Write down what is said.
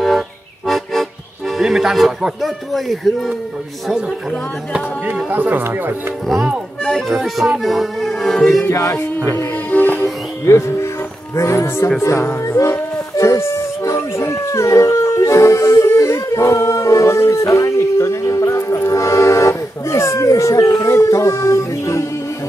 Ideme tancovať, poď. Do tvojich rúk som vkladal. Ideme tancovať, spievať. Najkrajšie To je ťažké. Ježiš. Veril som sa cestou žitia šťastný pôjde. Pozri sa na nich, to není pravda. Nesmieš však preto.